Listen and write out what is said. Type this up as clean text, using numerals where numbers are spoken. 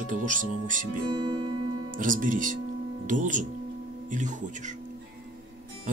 Это ложь самому себе. Разберись, должен или хочешь.